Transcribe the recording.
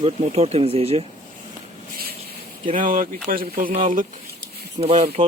Motor temizleyici. Genel olarak ilk başta bir tozunu aldık. Üstünde bayağı bir toz.